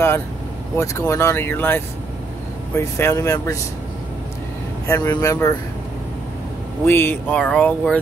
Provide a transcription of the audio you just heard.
God what's going on in your life or your family members. And remember, we are all worthy.